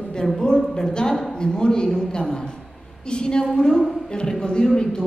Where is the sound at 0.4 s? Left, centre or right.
Centre.